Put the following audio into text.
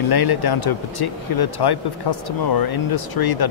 Nail it down to a particular type of customer or industry that